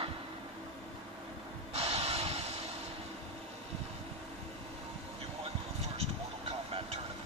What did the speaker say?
You won your first Mortal Kombat tournament.